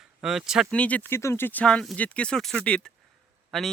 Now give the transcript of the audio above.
छाटणी जितकी तुमची छान, जितकी सुटसुटीत आणि.